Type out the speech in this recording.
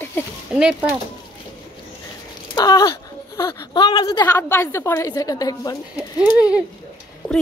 নে পার। আমার যদি হাত বাজতে পারে এই জায়গা দেখবেন। ওরে।